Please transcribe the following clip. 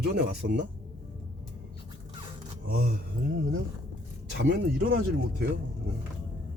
오전에 왔었나? 아, 그냥 자면은 일어나지를 못해요. 그냥.